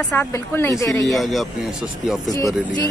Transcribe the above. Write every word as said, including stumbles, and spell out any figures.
साथ बिल्कुल नहीं दे रही है। आज आपने S S P office Bareilly.